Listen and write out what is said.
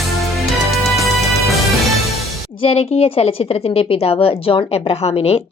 ജനകീയ ചലച്ചിത്രത്തിന്റെ പിതാവ് ജോൺ എബ്രഹാമിനെ.